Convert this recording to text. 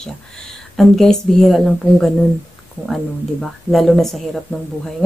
Siya. And guys, bihira lang pong ganun kung ano, 'di ba? Lalo na sa hirap ng buhay.